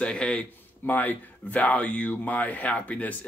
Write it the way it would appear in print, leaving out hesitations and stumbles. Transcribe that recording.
Say, hey, my value, my happiness